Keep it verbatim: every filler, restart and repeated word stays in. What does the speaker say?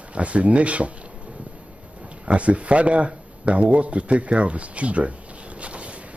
As a nation, as a father that wants to take care of his children.